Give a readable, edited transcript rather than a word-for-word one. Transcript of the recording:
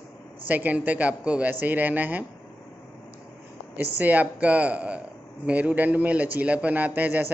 Second तक आपको वैसे ही रहना है। इससे आपका मेरुदंड में लचीलापन आता है, जैसा।